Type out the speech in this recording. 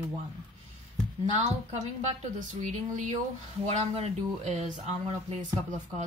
Now coming back to this reading, Leo, what I'm going to do is I'm going to place a couple of cards.